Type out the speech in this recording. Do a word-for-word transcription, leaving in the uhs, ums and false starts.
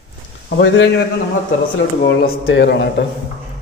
അപ്പോൾ ഇത് കഴിഞ്ഞ് വരുന്നത് നമ്മളെ ടെറസിലോട്ട് പോകാനുള്ള സ്റ്റെയറാണ് കേട്ടോ.